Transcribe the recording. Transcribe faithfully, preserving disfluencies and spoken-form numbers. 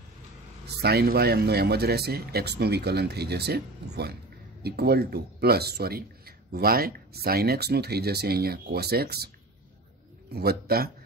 Sign Y એમનો એમ જ રહેશે, એક્સનું વિકલન થઈ જશે one, equal to plus, sorry, y sine એક્સનું થઈ જશે અહીંયા કોસ એક્સ વત્તા.